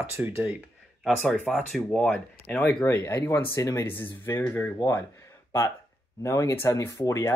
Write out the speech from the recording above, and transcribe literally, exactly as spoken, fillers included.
Too deep. Uh, sorry, far too wide. And I agree, eighty-one centimeters is very, very wide. But knowing it's only forty-eight,